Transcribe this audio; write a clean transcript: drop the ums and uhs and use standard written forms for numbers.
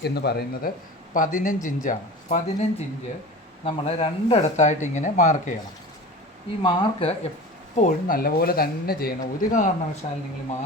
എന്ന് പറയുന്നത് 15 ഇഞ്ചാണ്. 15 ഇഞ്ച് നമ്മൾ രണ്ടിടത്തായിട്ട് ഇങ്ങനെ മാർക്ക് ചെയ്യണം. ഈ മാർക്ക് എപ്പോഴും നല്ലപോലെ തന്നെ ചെയ്യണം. ഒരു കാരണവശാലും നിങ്ങൾ.